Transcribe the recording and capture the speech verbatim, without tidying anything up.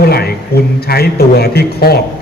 ไหร่คุณใช้ตัวที่ครอบ